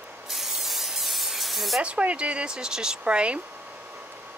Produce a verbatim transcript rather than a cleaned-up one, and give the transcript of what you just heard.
And the best way to do this is to spray.